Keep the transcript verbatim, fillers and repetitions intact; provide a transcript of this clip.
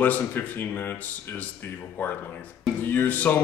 Less than fifteen minutes is the required length. You some.